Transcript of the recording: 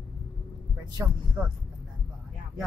Pwede siya umikot. Tandaan mo, ha?